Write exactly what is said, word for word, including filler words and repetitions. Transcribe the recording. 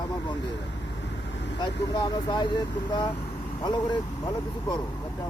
আমার বন্ধ হয়ে যায়। তাই তোমরা, আমরা চাই যে তোমরা ভালো করে ভালো কিছু করো, যাতে।